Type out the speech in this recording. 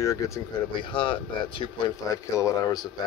Gets incredibly hot, that 2.5 kilowatt hours of